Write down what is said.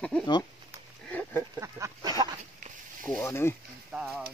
No? Kuha ni.